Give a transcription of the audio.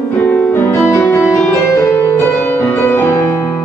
(no speech)